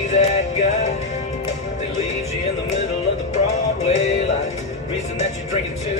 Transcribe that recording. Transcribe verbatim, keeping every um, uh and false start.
That guy that leaves you in the middle of the Broadway lights. Reason that you're drinking too.